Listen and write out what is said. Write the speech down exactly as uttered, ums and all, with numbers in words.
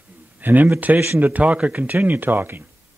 An invitation to talk or continue talking.